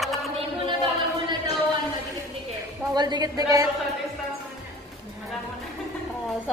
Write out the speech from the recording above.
Hindi mo na bawal muna daw, ano, dikit-dikit. Bawal dikit-dikit. Oo, so.